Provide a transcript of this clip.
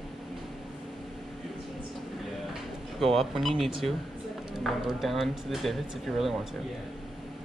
Go up when you need to, and then go down to the divots if you really want to. Yeah.